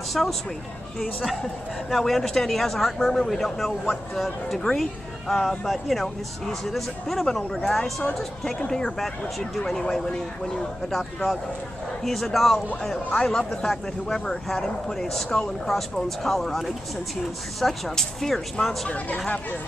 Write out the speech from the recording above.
So sweet. He's now we understand he has a heart murmur. We don't know what degree, but you know, he's a bit of an older guy, so just take him to your vet, which you do anyway when you adopt a dog. He's a doll. I love the fact that whoever had him put a skull and crossbones collar on him, since he's such a fierce monster. You have to.